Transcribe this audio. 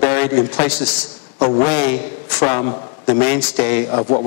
Buried in places away from the mainstay of what